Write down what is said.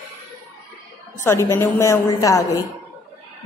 Sorry, मैं उल्टा आ गई।